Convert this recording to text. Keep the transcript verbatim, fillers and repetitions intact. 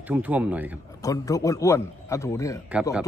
ทุ่มๆหน่อยครับ คนทุกอ้วนๆอาถูเนี่ย ครับครับ